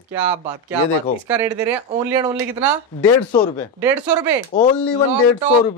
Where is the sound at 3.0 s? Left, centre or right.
Centre.